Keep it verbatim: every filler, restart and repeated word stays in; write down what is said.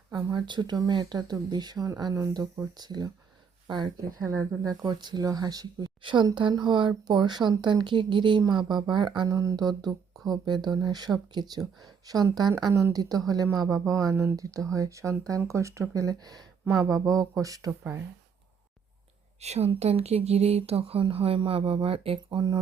আমার ছোটো মেয়েটা তো ভীষণ আনন্দ করছিল, পার্কে খেলাধুলা করছিল, হাসি খুশি। সন্তান হওয়ার পর সন্তানকে ঘিরেই মা বাবার আনন্দ, দুঃখ, বেদনা সব কিছু। সন্তান আনন্দিত হলে মা বাবাও আনন্দিত হয়, সন্তান কষ্ট পেলে মা বাবাও কষ্ট পায়। সন্তানকে ঘিরেই তখন হয় মা বাবার এক অন্য।